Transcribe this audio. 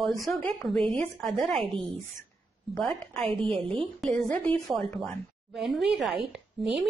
Also get various other IDEs, but IDLE is the default one. When we write name